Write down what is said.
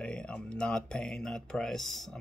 I'm not paying that price.